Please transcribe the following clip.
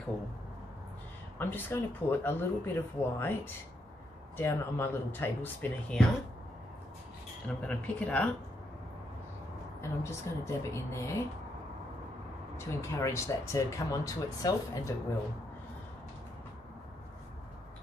Cool. I'm just going to put a little bit of white down on my little table spinner here, and I'm going to pick it up and I'm just going to dab it in there to encourage that to come onto itself, and it will.